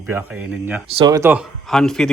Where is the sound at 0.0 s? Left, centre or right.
Centre.